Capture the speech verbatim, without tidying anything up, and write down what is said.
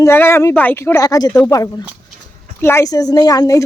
জায়গায় আমি বাইকে করে একা যেতেও পারবো না, লাইসেন্স নেই আর নেই।